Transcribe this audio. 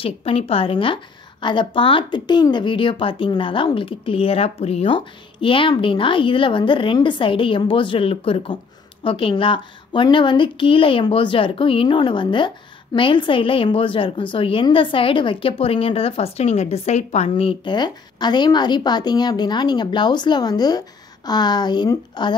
Check பண்ணி பாருங்கள். அதை பார்த்துட்டு இந்த வீடியோ பார்த்தீங்கன்னா தான் உங்களுக்கு கிளியராக புரியும். ஏன் அப்படின்னா இதில் வந்து ரெண்டு side embossed look இருக்கும். ஓகேங்களா? ஒன்று வந்து கீழே எம்போஸ்டாக இருக்கும், இன்னொன்று வந்து மேல் சைடில் எம்போஸ்டாக இருக்கும். ஸோ எந்த சைடு வைக்க போகிறீங்கன்றதை ஃபஸ்ட்டு நீங்கள் டிசைட் பண்ணிவிட்டு, அதே மாதிரி பார்த்தீங்க அப்படின்னா நீங்கள் ப்ளவுஸில் வந்து அதாவது